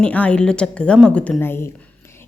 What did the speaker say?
ఆయిల్లో చక్కగా మగ్గుతున్నాయి.